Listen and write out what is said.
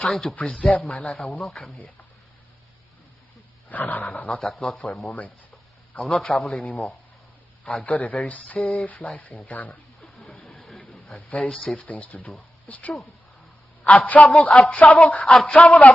Trying to preserve my life, I will not come here. No, no, no, no, not for a moment. I will not travel anymore. I got a very safe life in Ghana. I have very safe things to do. It's true. I've traveled, I've traveled, I've traveled.